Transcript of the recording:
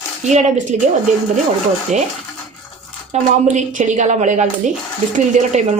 ಈರಡೆ ಬಿಸಿಲಿಗೆ ಒಂದೇ ದಿನದಲ್ಲಿ ಒಣಗುತ್ತೆ. ನಾವು ಮಾಮೂಲಿ ಚಳಿಗಾಲ, ಮಳೆಗಾಲದಲ್ಲಿ ಬಿಸಿಲು ಇಲ್ದಿರೋ ಟೈಮಲ್ಲಿ.